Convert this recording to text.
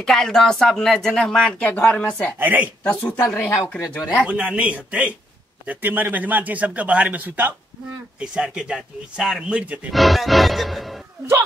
निकाल दो सब ने मेहमान के घर में से। अरे त सुतल रहे ओकरे जोरे। ओना नहीं हेतै, जते मर मेहमान छै सबके बाहर में सुताओ। ई सार के जाति ई सार मर जेतै। जो।